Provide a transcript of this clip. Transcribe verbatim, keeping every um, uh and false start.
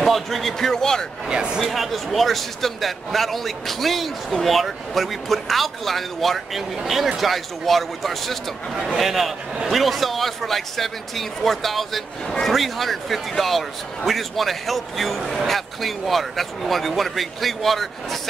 About drinking pure water. Yes. We have this water system that not only cleans the water, but we put alkaline in the water and we energize the water with our system. And uh, we don't sell ours for like seventeen, four thousand three hundred fifty dollars. We just want to help you have clean water. That's what we want to do. We want to bring clean water to